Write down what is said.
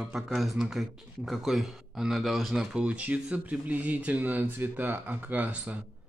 Показано, какой она должна получиться приблизительно цвета окраса.